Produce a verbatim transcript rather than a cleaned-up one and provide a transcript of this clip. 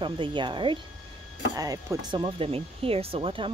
From the yard. I put some of them in here. So what I'm